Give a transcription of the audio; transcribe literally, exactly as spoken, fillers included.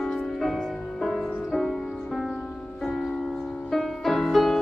(no speech)